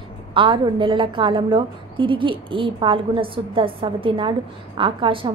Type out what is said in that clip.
6 నెలల కాలంలో తిరిగి ఈ పాల్గొన శుద్ధ సవతి నాడు ఆకాశం.